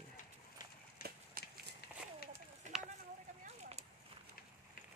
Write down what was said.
Semana na huri kami awas.